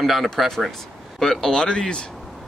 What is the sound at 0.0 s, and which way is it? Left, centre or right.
Speech, centre.